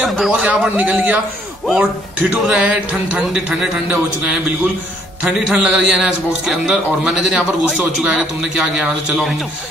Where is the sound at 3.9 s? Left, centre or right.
Centre.